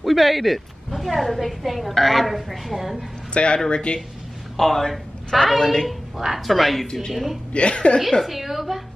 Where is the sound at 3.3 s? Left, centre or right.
Left.